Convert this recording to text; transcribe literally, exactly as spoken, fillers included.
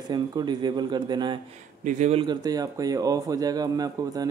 को डिसेबल कर देना है। डिसेबल करते ही आपका ये ऑफ हो जाएगा। अब मैं आपको बताने।